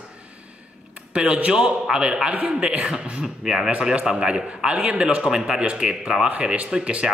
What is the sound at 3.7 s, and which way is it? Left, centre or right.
A man's voice, right.